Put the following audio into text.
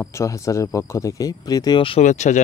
মৎস্য হ্যাচারির পক্ষ থেকে প্রীতি ও শুভেচ্ছা।